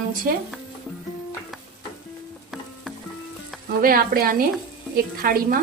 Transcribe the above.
છે. હવે આપણે આને એક થાળીમાં.